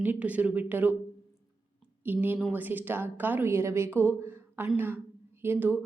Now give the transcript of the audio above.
ನಿಟ್ಟುಸಿರು ಬಿಟ್ಟರು. ಇನ್ನೇನು ವಸಿಷ್ಠ ಕಾರು ಏರಬೇಕು ಅಣ್ಣ ಎಂದು.